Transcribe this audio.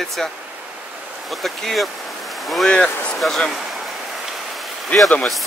Отакі були, скажімо, відомості.